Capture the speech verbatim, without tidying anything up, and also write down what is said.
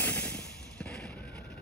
(no speech)